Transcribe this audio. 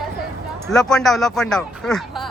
लपंडाव लपंडाव.